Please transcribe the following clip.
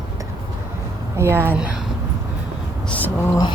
Ayan. So,